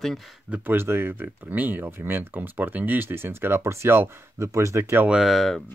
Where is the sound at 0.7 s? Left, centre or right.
Right.